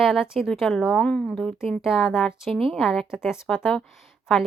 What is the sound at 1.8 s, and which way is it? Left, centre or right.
A woman's voice, centre.